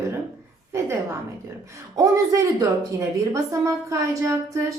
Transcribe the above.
Ve devam ediyorum. 10 üzeri 4 yine bir basamak kayacaktır.